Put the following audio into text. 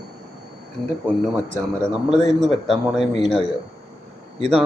എന്റെ പൊന്നു മച്ചാന്മാരെ, നമ്മളിത് ഇന്ന് വെട്ടാൻ പോണ ഈ മീനറിയോ? ഇതാണ്.